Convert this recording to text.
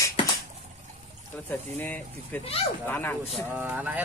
Terus jadine bibit lanang. Anaknya.